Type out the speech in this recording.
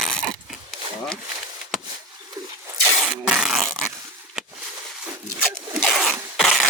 Oh.